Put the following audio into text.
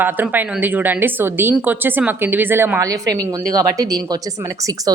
Bathroom పైన ఉంది చూడండి. సో దీనికి వచ్చేసి మాకు ఇండివిజువల్గా మాల్య ఫ్రేమింగ్ ఉంది కాబట్టి దీనికి వచ్చేసి మనకి 6,000.